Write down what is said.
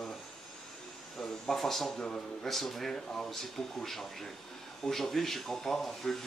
Ma façon de raisonner a aussi beaucoup changé. Aujourd'hui, je comprends un peu.